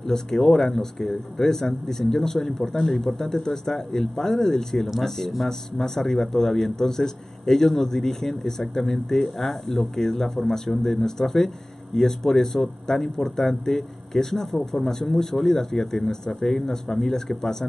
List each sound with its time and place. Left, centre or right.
0.0 s speech: centre